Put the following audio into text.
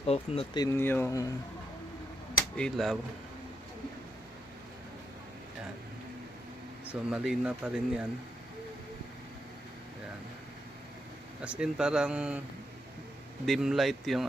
Off natin yung ilaw. Yan. So malinaw pa rin yan. Yan. As in parang dim light yung